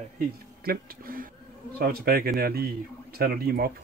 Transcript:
Helt glemt. Så er vi tilbage igen. Jeg har lige taget noget lim op.